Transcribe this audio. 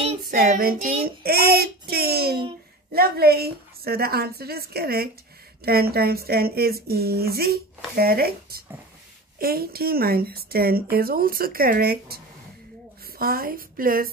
17, 18. Lovely. So the answer is correct. 10 times 10 is easy. Correct. 80 minus 10 is also correct. 5 plus